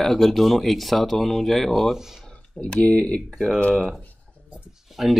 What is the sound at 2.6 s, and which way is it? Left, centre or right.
Speech, left.